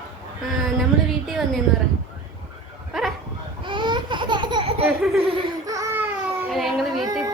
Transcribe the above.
നമ്മൾ വീട്ടിൽ വന്നേന്ന് പറ പറ. ഞങ്ങൾ വീട്ടിൽ.